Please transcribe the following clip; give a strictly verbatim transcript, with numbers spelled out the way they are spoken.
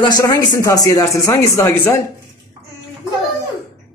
Arkadaşlar hangisini tavsiye edersiniz? Hangisi daha güzel? Kolalı.